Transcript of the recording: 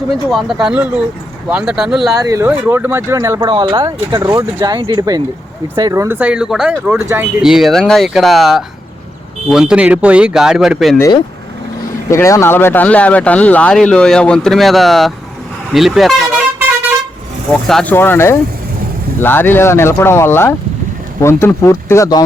ఇంచుమించు 100 టన్నుల లారీలు ఈ రోడ్డు మధ్యలో నిలపడం వల్ల ఇక్కడ రోడ్డు జాయింట్ ఇడిపోయింది. ఇటు సైడ్ రెండు సైడ్లు కూడా రోడ్డు జాయింట్. ఈ విధంగా ఇక్కడ వంతుని ఇడిపోయి గాడి పడిపోయింది. ఇక్కడేమో 40 టన్నులు 50 టన్నులు లారీలు ఇలా వంతుని మీద నిలిపేస్తున్నారు. ఒకసారి చూడండి, లారీలు ఇలా నిలపడం వల్ల వంతుని పూర్తిగా.